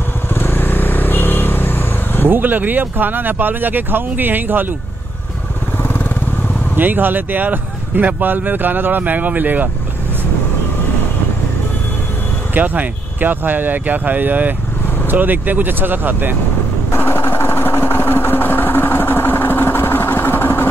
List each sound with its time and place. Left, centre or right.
0.3 s vehicle: left
2.2 s speech: right
6.8 s speech: right
12.5 s speech: right
16.9 s vehicle: left